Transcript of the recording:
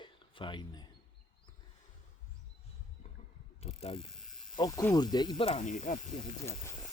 Fajny. To tak. O kurde, i branie, ja pierdzielę.